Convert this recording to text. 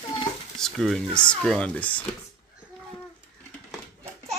Screwing this, screw on this.